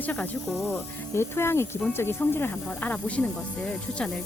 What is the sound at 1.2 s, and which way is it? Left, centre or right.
Speech, left.